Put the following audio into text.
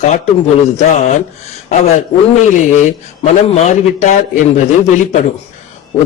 காட்டும் பொழுதுதான் அவர் உண்மையிலேயே மனம் மாறிவிட்டார் என்பது வெளிப்படும்.